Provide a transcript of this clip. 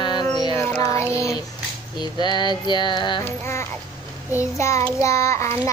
Bismillahirrahmanirrahim. Idza jaa. Iza jaa.